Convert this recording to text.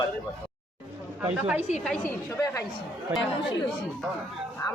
আমরা পাইছি, পাইছি, সবে পাইছি, খুশি হয়েছি।